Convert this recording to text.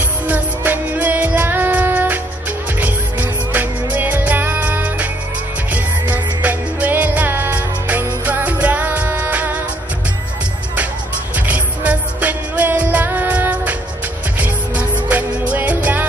คริสต์มาสเป็นเวลา คริสต์มาสเป็นเวลา คริสต์มาสเป็นเวลาแห่งความรัก คริสต์มาสเป็นเวลา คริสต์มาสเป็นเวลา